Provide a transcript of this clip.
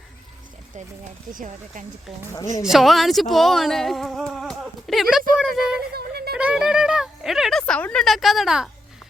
Show കാണിച്ച് പോവാണ്. എടാ, എവിടെ പോണത്? എടാ, എടാ, എടാ, എടാ, എടാ, എടാ, സൗണ്ട് ഉണ്ടാക്കാതെടാ.